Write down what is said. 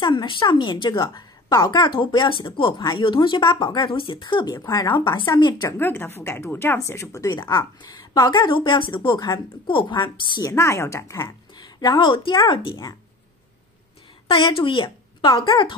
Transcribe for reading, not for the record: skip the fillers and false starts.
上面这个宝盖头不要写的过宽，有同学把宝盖头写特别宽，然后把下面整个给它覆盖住，这样写是不对的啊。宝盖头不要写的过宽，撇捺要展开。然后第二点，大家注意，宝盖头。